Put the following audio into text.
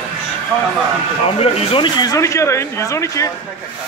Ambulans 112 112 arayın. 112.